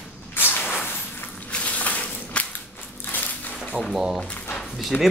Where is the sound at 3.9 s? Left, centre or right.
Centre.